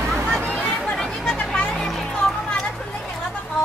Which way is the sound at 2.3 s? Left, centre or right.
Centre.